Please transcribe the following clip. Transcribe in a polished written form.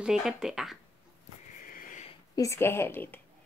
Lækkert det er. Vi skal have lidt.